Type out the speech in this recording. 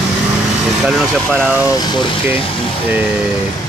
El cable no se ha parado porque